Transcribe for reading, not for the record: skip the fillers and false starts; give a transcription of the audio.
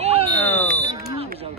Oh.